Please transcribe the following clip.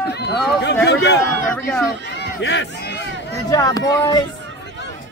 Oh, there we go. There we go. Yes. Good job, boys.